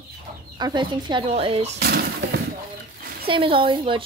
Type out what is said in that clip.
Our posting schedule is same as always, which